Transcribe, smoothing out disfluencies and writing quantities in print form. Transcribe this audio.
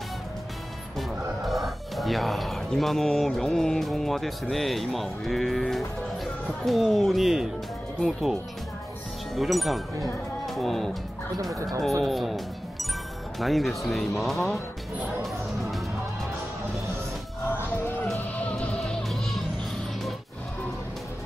そうなんだ。いやー、今のミョンドンはですね、今、ここにもともと노점상、ないですね、今。